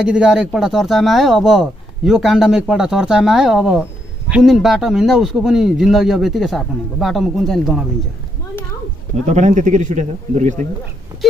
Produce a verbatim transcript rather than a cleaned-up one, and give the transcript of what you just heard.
गीत गाएर एकपल्ट चर्चामा आयो, अब यो काण्डमा एकपल्ट चर्चामा आयो। अब कुन दिन बाटोमा हिँड्दा उसको पनि जिन्दगी अब यतिकै साफ हुने भयो, बाटोमा कुन चाहिँ दनक दिन्छ। तपाईँलाई पनि त्यतिकै रिस उठेको छ दुर्गेशदेखि? के?